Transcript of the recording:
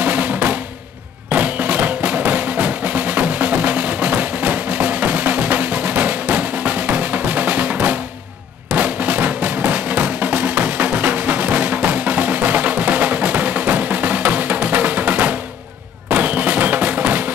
(no speech)